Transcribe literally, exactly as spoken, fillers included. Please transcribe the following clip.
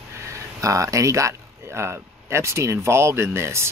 Uh, and he got uh, Epstein involved in this.